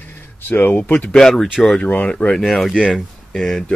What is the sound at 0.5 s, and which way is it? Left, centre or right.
Speech, left.